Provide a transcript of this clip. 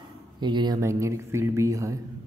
এই যদি magnetic field B হয়।